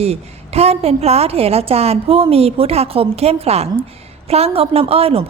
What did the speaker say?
ท่านเป็นพระเถราจารย์ผู้มีพุทธาคมเข้มขลัง พระงบน้ำอ้อยหลวง